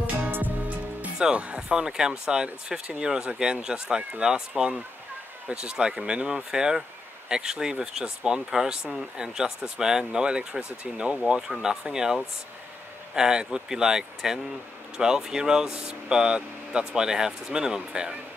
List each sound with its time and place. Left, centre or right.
1.1 s speech: centre
11.2 s speech: centre